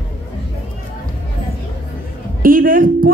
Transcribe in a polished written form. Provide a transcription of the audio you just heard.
Y después.